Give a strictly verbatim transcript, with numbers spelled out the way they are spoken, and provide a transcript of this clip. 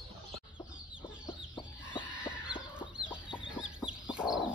(no speech)